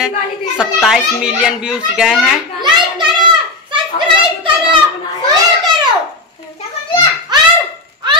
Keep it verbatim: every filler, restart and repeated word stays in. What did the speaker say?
सत्ताईस million views गए हैं। लाइक करो, सब्सक्राइब करो, शेयर करो और।